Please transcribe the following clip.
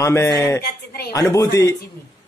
ఆమె అనుభూతి.